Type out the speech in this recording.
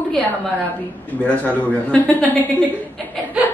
गया हमारा अभी। मेरा चालू हो गया ना।